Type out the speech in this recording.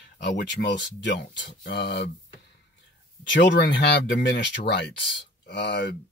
which most don't. Children have diminished rights.